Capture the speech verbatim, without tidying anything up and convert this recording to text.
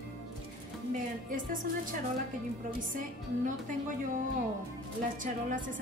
Vean, esta es una charola que yo improvisé. No tengo yo las charolas esas.